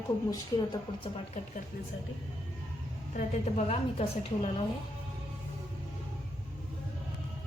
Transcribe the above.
खूप मुश्किल होतं पुढचं पार्ट कट करण्यासाठी. तर आता इथे बघा मी कसं ठेवलेलं आहे.